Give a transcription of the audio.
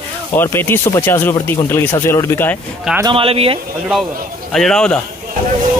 और 3550 रुपये प्रति क्विंटल के हिसाब से लोड बिका है। कहाँ का माल अभी है? अजड़ावदा।